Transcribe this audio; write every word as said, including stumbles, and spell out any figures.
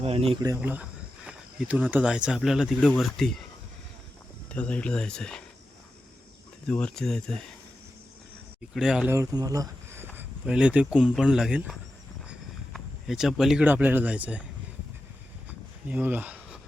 आणि इकडे आपला इथून आता जायचं आहे आपल्याला तिकडे वरती, त्या साईडला जायचं आहे, तिथे वरती जायचं आहे. इकडे आल्यावर तुम्हाला पहिले ते कुंपण लागेल, ह्याच्या पलीकडे आपल्याला जायचं आहे. हे बघा.